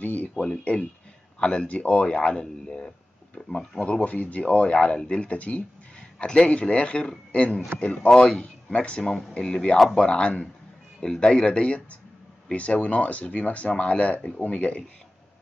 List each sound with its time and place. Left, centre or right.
0.0 s a sound: left
0.4 s speech: centre
8.1 s speech: centre